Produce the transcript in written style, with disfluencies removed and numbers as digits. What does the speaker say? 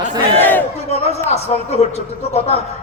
তুই মনে হচ্ছে আসমান তো হচ্ছে, তুই তো কথা।